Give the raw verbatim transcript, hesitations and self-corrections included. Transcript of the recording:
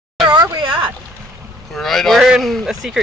Where are we at? We're right off. We're in a secret.